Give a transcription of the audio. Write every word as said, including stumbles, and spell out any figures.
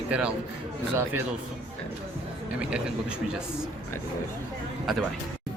Yemekleri aldık. Bize afiyet olsun. Yemek yerken konuşmayacağız. Hadi görüşürüz. Hadi bay.